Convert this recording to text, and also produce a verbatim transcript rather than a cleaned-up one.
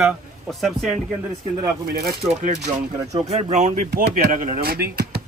और सबसे एंड के अंदर इसके अंदर आपको मिलेगा chocolate brown colour. Chocolate brown भी बहुत प्यारा कलर है वो भी।